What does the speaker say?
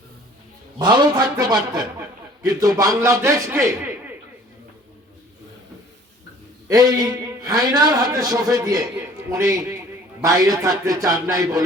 ভালো থাকতে পারতেন, কিন্তু বাংলাদেশকে এই হায়নার হাতে সঁপে দিয়ে উনি বাইরে থাকতে চান নাই বলে।